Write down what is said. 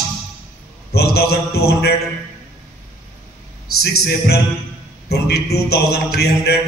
12,200, 6 April 22,300.